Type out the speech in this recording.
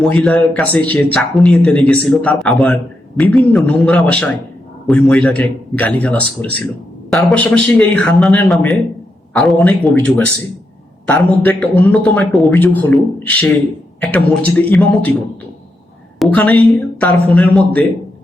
মহিলার কাছে সে চাকু নিয়ে তেড়ে গেছিল, তার আবার বিভিন্ন নোংরা ভাষায় ওই মহিলাকে গালিগালাজ করেছিল। তার পাশাপাশি এই হান্নানের নামে আরো অনেক অভিযোগ আছে। তার মধ্যে একটা অন্যতম একটা অভিযোগ হলো, সে একটা মসজিদে ইমামতি করত। ওখানেই তার ফোনের মধ্যে